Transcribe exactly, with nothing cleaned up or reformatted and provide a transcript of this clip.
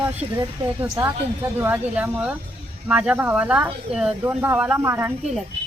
Cigarette पेत होता. त्यांचा धुवा गेल्यामुळं माझ्या भावाला अ, दोन भावाला मारहाण केल्यात.